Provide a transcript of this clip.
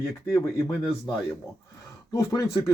Об'єктиви, і ми не знаємо. Ну, в принципі,